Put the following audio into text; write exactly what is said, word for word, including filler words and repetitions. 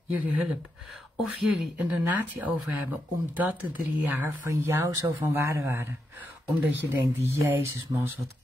Jullie hulp. Of jullie een donatie over hebben omdat de drie jaar van jou zo van waarde waren. Omdat je denkt, Jezus Mans, wat